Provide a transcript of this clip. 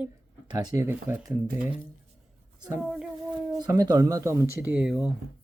다시 해야 될 것 같은데. 어려워요. 3에다 얼마 더하면 7이에요?